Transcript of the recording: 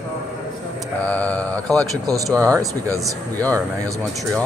A collection close to our hearts because we are Emanuel's Montreal.